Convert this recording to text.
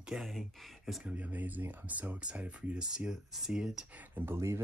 Gang. It's gonna be amazing. I'm so excited for you to see it and believe it.